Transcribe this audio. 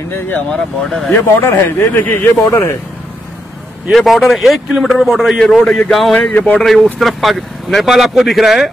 ये हमारा बॉर्डर है, ये बॉर्डर है, ये देखिए ये बॉर्डर है, ये बॉर्डर है, 1 किलोमीटर पे बॉर्डर है। ये रोड है, ये गांव है, ये बॉर्डर है, उस तरफ नेपाल आपको दिख रहा है।